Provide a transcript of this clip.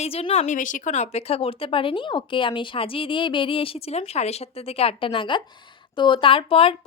এই জন্য আমি বেশিক্ষণ অপেক্ষা করতে পারিনি, ওকে আমি সাজিয়ে দিয়েই বেরিয়ে এসেছিলাম 7:30 থেকে 8টা নাগাদ। তো তারপর।